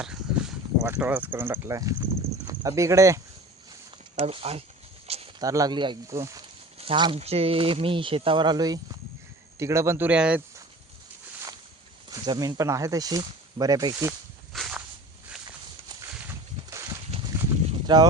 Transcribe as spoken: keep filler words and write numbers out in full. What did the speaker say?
वाटोळाच करून टाकलाय. अभि इकडे. अब- आय, तार लागली ऐकू. ह्या आमचे, मी शेतावर आलोय. तिकडं पण तुरे आहेत, जमीन पण आहे तशी बऱ्यापैकी. मित्रांनो.